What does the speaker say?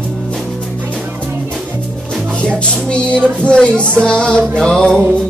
Catch me in a place I've known.